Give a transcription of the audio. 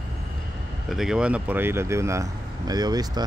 Desde que bueno, por ahí les di una medio vista.